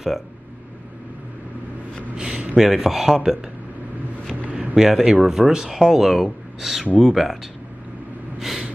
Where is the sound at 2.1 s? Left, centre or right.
Right.